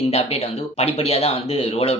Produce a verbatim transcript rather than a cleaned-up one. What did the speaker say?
இந்த அப்டேட் வந்து படிப்படியாக தான் வந்து ரோல் அவுட்.